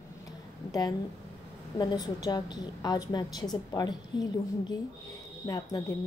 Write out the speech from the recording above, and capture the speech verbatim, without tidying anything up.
Then मैंने सोचा कि आज मैं अच्छे से पढ़ ही लूँगी, मैं अपना दिन।